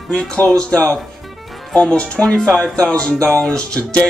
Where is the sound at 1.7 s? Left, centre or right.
Left.